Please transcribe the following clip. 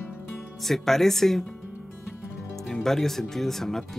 Se parece en varios sentidos a Matt.